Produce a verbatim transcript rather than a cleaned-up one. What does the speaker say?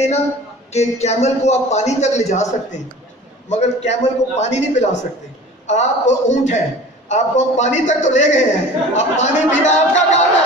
ना कि कैमल को आप पानी तक ले जा सकते हैं, मगर कैमल को पानी नहीं पिला सकते। आप ऊंट हैं, आपको हम पानी तक तो ले गए हैं, अब पानी पीना आपका काम है।